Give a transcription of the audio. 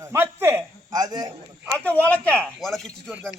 மத்து. அது. அடுத்து உலக்க. உலக்கு சிச்சோடு.